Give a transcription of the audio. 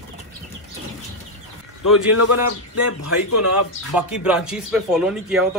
तो जिन लोगों ने अपने भाई को ना बाकी ब्रांचेस पे फॉलो नहीं किया हो तो।